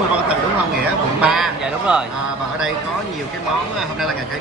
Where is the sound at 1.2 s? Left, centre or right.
Centre.